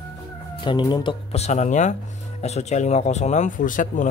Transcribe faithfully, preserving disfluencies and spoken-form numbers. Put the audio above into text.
Dan ini untuk pesanannya S O C lima nol enam full set.